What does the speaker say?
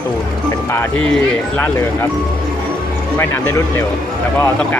ตูนเป็นปลาที่ล่าเริงครับ ว่ายน้ำได้รวดเร็ว แล้วก็ต้องการ